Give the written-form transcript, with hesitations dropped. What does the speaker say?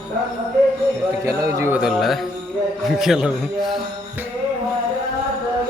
ಕೆಲವು ಜೀವದಲ್ಲ ಕೆಲವು.